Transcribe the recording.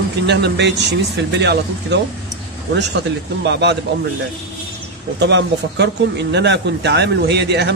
ممكن ان إحنا نبيت الشميز في البلي على طول كده اهو، ونشخط الاتنين مع بعض بأمر الله. وطبعا بفكركم ان أنا كنت عامل، وهي دي اهم.